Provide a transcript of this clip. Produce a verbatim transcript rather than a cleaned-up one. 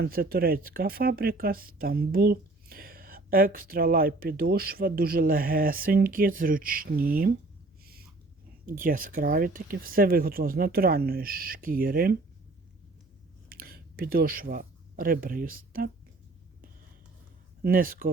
Це турецька фабрика, Стамбул. Екстра лайт підошва, дуже легесенькі, зручні, яскраві такі. Все виготовлено з натуральної шкіри. Підошва ребриста, низько.